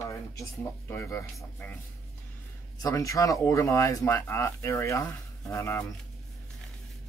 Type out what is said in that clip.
I just knocked over something. So I've been trying to organize my art area, and